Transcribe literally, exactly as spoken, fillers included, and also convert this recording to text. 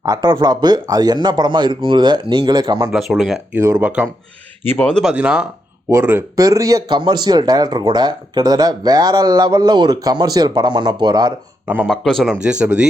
Utter flop. அது என்ன படமாக இருக்குங்கிறத நீங்களே கமெண்ட்டில் சொல்லுங்கள். இது ஒரு பக்கம். இப்போ வந்து பார்த்தீங்கன்னா ஒரு பெரிய கமர்ஷியல் டைரக்டர் கூட கிட்டத்தட்ட வேறு லெவலில் ஒரு கமர்ஷியல் படம் பண்ண போகிறார் நம்ம மக்கள் செல்வன் விஜய் சேதுபதி.